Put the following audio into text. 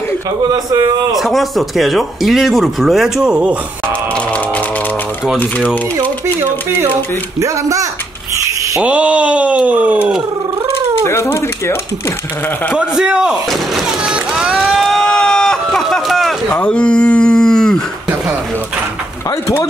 사고 났어요. 사고 났을 때 어떻게 해야죠? 119를 불러야죠. 아, 도와주세요. 삐요 삐요 삐요. 내가 간다. 오! 제가 도와드릴게요. 도와주세요. 아! 아우. 아니, 도와주.